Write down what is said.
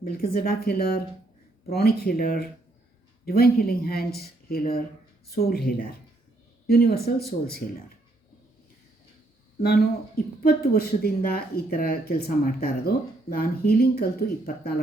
Melchizedek healer, pranic healer, divine healing hands healer, soul healer, universal souls healer. ನಾನು 20 ವರ್ಷದಿಂದ ಈ ಥರ ಕೆಲಸ ಮಾಡ್ತಾ ಇರೋದು. ನಾನು ಹೀಲಿಂಗ್ ಕಲಿತು 24.